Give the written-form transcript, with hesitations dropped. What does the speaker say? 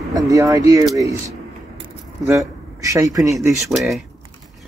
And the idea is that shaping it this way,